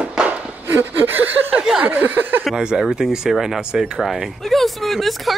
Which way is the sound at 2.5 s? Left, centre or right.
Centre.